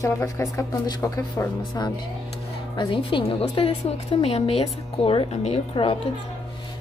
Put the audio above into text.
Ela vai ficar escapando de qualquer forma, sabe? Mas enfim, eu gostei desse look também. Amei essa cor, amei o cropped.